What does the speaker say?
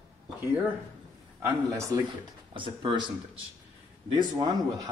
here and less liquid as a percentage. This one will